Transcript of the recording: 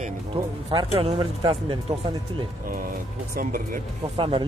Farqi yo'q, nomeringizni bittasini bering. 90 nechilik? 91lik. 91.